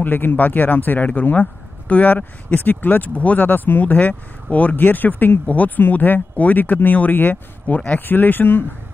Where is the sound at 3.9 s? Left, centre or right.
Left.